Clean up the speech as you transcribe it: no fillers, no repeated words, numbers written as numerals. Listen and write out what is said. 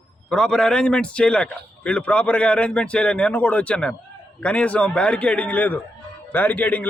Proper arrangements చేయలేక, వీళ్ళు ప్రాపర్గా అరేంజ్మెంట్ చేయలేక. నిన్న కూడా వచ్చాను నేను, కనీసం బ్యారికేడింగ్ లేదు. బ్యారికేడింగ్.